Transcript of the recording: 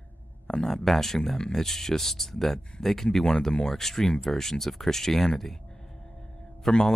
I'm not bashing them, it's just that they can be one of the more extreme versions of Christianity. From all